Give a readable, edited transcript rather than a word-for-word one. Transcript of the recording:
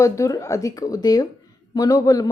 दुर अधिक देव, मनोबल.